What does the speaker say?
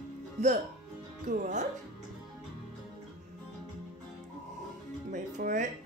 The garage. Wait for it.